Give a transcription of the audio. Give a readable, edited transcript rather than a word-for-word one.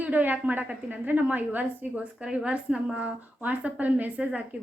Video ಯಾಕೆ ಮಾಡಕತ್ತೀನಿ ಅಂದರೆ ನಮ್ಮ ಯುವರ್ಸಿಗೋಸ್ಕರ. ಯುವರ್ಸ್ ನಮ್ಮ ವಾಟ್ಸಪ್ಪಲ್ಲಿ ಮೆಸೇಜ್ ಹಾಕಿದ್ರು.